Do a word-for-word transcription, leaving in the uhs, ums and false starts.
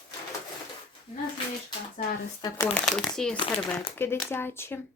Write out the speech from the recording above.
На знижках зараз також оці серветки дитячі.